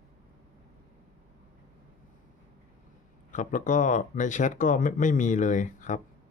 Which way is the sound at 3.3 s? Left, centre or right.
Left.